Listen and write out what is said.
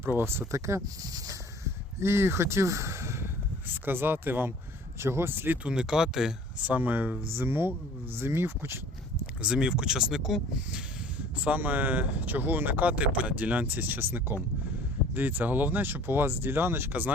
Все таке. І хотів сказати вам, чого слід уникати саме в зимівку часнику, саме чого уникати по ділянці з часником. Дивіться, головне, щоб у вас діляночка,